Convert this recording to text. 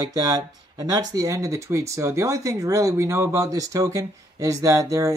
Like that. And that's the end of the tweet. So the only things really we know about this token is that there